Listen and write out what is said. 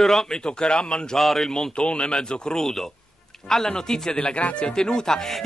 Mi toccherà mangiare il montone mezzo crudo. Alla notizia della grazia ottenuta,